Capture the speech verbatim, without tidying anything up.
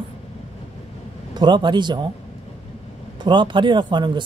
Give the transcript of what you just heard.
불화발이죠. 불화발이라고 하는 것은